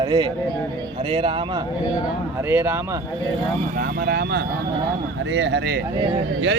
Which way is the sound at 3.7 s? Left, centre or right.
Right.